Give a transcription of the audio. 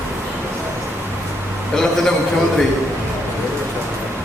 കേരളത്തിന്റെ മുഖ്യമന്ത്രി.